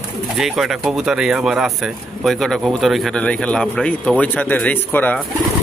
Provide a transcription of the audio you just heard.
যেই কয়টা কবুতরই আমার আছে ওই কয়টা কবুতর ওইখানে রেখে লাভ নাই। তো ওই ছাদে রেস করা।